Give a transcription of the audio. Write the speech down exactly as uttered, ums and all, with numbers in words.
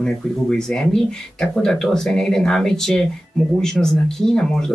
Nekoj drugoj zemlji, tako da to sve negde nameće mogućnost da Kina možda.